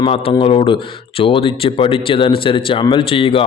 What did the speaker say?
തങ്ങളോട് ചോദിച്ച് പഠിച്ചതനുസരിച്ച് അമൽ ചെയ്യുക.